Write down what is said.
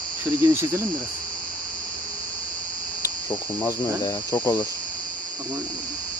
Şöyle genişletelim biraz. Çok olmaz mı öyle ya? Çok olur. Ama.